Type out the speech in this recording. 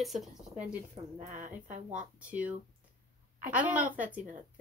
Get suspended from that if I want to. I don't know if that's even a thing.